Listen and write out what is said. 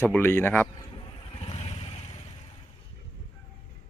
ชบุรีนะครับ